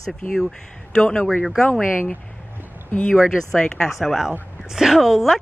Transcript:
So if you don't know where you're going, you are just like SOL. So